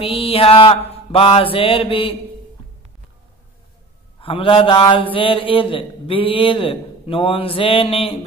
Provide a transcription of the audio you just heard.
फीहा बा ज़ेर बी हमज़ा दाल ज़ेर इद बी इद नून ज़ेर।